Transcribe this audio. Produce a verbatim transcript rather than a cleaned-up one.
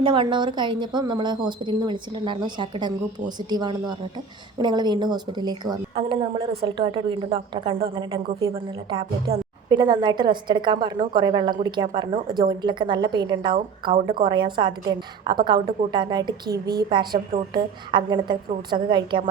പിന്നെ one hour കഴിഞ്ഞപ്പം നമ്മൾ ഹോസ്പിറ്റലിൽ നിന്ന് വിളിച്ചിട്ടുണ്ടായിരുന്നു, ഷാക്ക് ഡെങ്കു പോസിറ്റീവ് ആണെന്ന് പറഞ്ഞിട്ട്. അങ്ങനെ ഞങ്ങൾ വീണ്ടും ഹോസ്പിറ്റലിലേക്ക് വന്നു. അങ്ങനെ നമ്മൾ റിസൾട്ടുമായിട്ട് വീണ്ടും ഡോക്ടറെ കണ്ടു. അങ്ങനെ ഡെങ്കു ഫീവറിനുള്ള ടാബ്ലറ്റ് തന്നു. പിന്നെ നന്നായിട്ട് റെസ്റ്റ് എടുക്കാൻ പറഞ്ഞു, കുറേ വെള്ളം കുടിക്കാൻ പറഞ്ഞു. ജോയിൻറ്റിലൊക്കെ നല്ല പെയിൻ ഉണ്ടാവും, കൗണ്ട് കുറയാൻ സാധ്യതയുണ്ട്. അപ്പോൾ കൗണ്ട് കൂട്ടാനായിട്ട് kiwi, passion fruit അങ്ങനത്തെ ഫ്രൂട്ട്സൊക്കെ കഴിക്കാൻ.